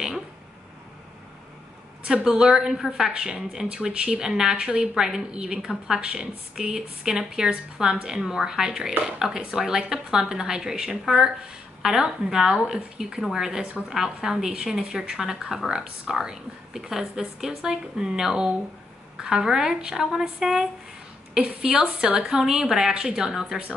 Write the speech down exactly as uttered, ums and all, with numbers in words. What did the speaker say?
To blur imperfections and to achieve a naturally bright and even complexion. Skin appears plumped and more hydrated. Okay, so I like the plump and the hydration part. I don't know if you can wear this without foundation if you're trying to cover up scarring, because this gives like no coverage, I wanna say. It feels silicone-y, but I actually don't know if they're silicone.